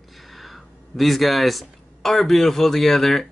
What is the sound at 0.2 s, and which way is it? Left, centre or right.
Speech, centre.